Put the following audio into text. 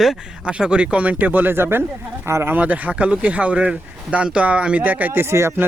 আশা করি কমেন্টে বলে যাবেন। আর আমাদের হাকালুকি হাওরের ধান তো আমি দেখাইতেছি আপনাদের।